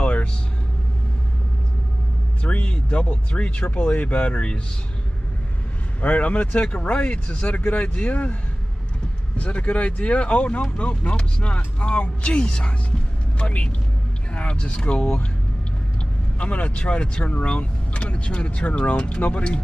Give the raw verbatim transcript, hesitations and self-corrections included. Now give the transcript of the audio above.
Three double, three triple A batteries. All right, I'm gonna take a right. Is that a good idea? Is that a good idea? Oh, no, no, no, it's not. Oh, Jesus. Let me, I'll just go. I'm gonna try to turn around. I'm gonna try to turn around. Nobody.